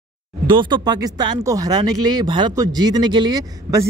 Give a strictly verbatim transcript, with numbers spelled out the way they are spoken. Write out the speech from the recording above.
दोस्तों पाकिस्तान को हराने के लिए, भारत को जीतने के लिए बस।